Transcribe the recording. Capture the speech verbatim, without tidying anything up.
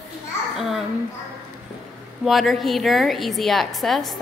Um, water heater, easy access.